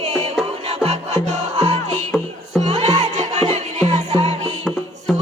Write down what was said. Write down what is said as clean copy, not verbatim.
घेऊन भगवा तो हाती, स्वराज्य घडविण्यासाठी.